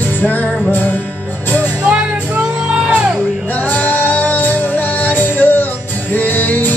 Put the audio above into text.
Determined. I light it up today.